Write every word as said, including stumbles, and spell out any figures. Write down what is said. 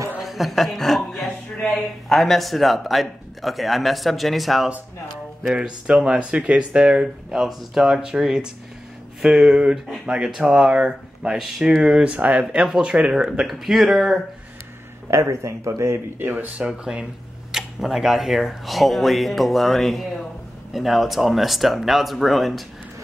Like when you came home yesterday. I messed it up. I okay, I messed up Jenny's house. No. There's still my suitcase there, Elvis's dog treats, food, my guitar, my shoes. I have infiltrated her, the computer, everything. But baby, it was so clean when I got here. Holy baloney. And now it's all messed up. Now it's ruined.